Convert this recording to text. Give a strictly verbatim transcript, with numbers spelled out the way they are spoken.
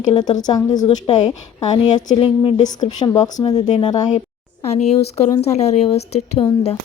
केलं तर चांगलीच गोष्ट आहे. आणि याची लिंक मी डिस्क्रिप्शन बॉक्समध्ये देणार आहे. आणि यूज करून झाल्यावर व्यवस्थित ठेवून द्या.